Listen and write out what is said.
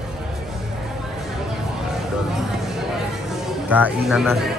Idol. Kainan na.